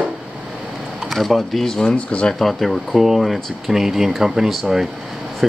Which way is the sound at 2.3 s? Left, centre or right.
Centre.